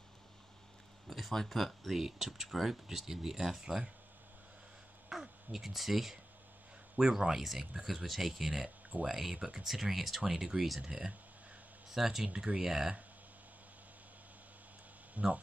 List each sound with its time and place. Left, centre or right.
1.0 s a sound: centre
1.3 s speech: centre
5.1 s speech: centre
10.8 s speech: centre
11.9 s speech: centre
15.1 s speech: right